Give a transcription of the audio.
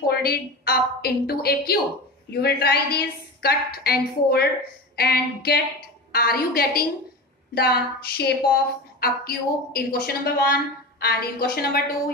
Folded up into a cube. You will try this, cut and fold and get, are you getting the shape of a cube in question number 1 and in question number 2?